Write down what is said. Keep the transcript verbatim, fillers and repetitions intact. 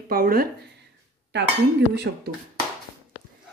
Powder टाकून घेऊ शकतो.